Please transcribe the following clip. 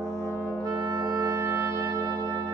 (no speech)